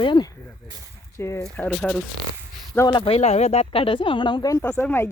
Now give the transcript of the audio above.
ને છે, સારું સારું. જો ઓલા ભૈલા હવે દાંત કાઢે છે. હમણાં હું કહીને તો શરમાઈ.